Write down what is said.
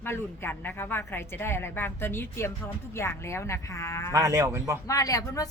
มาลุ้นกันนะคะ ว่าใครจะได้อะไรบ้าง ตอนนี้เตรียมพร้อมทุกอย่างแล้วนะคะ มาแล้วแม่นบ่ มาแล้วเพิ่นว่า